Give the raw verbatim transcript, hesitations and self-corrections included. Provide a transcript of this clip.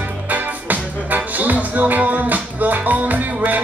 She's the one, the only.